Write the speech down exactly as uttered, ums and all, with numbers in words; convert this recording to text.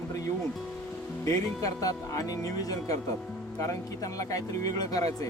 येऊन डेअरिंग करतात आणि नियोजन करतात, कारण की त्यांना काहीतरी वेगळं करायचं आहे.